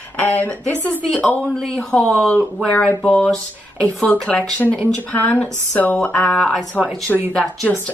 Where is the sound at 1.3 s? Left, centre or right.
Centre.